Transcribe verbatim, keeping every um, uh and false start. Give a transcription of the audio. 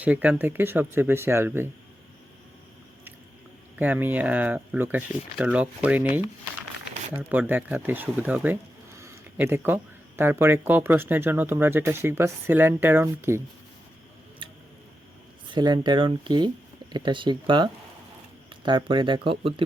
সেখান থেকে সবচেয়ে বেশি আসবে। ওকে, আমি লোকেশনটা লক করে নেই, তারপর দেখাতে সুবিধা হবে। এ দেখো, তারপরে ক প্রশ্নের জন্য তোমরা যেটা শিখবা, সিলেন্টেরন কি, সিলেন্টেরন কি এটা শিখবা। তারপরে দেখো।